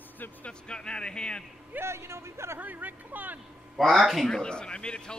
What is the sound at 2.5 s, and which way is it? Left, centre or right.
Speech, right.